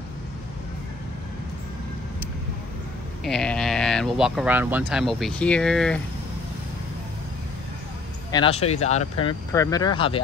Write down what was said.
And we'll walk around one time over here. And I'll show you the outer perimeter, how they